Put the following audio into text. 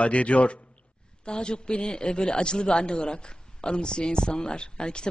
Ediyor. Daha çok beni böyle acılı bir anne olarak anımsıyor insanlar. Yani kitap.